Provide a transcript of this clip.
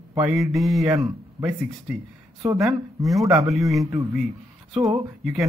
Pi dn by 60. So then mu W into V. So you can